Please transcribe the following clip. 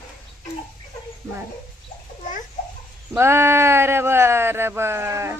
बर बर बर बर.